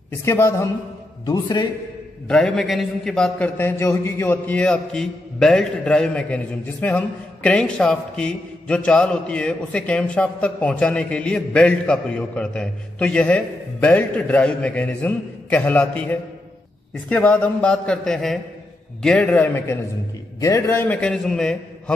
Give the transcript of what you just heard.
इसके बाद हम दूसरे ड्राइव मैकेनिज्म की बात करते हैं जो कि होती है आपकी belt drive mechanism, जिसमें हम क्रैंकशाफ्ट की जो चाल होती है उसे कैमशाफ्ट तक पहुंचाने के लिए बेल्ट का प्रयोग करते हैं। तो यह belt drive mechanism कहलाती है। इसके बाद हम बात करते हैं gear drive mechanism की। Gear drive mechanism में हम